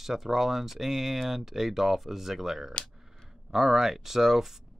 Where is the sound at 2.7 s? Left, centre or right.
Left.